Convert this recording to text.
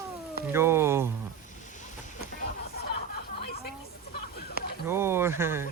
요. 요.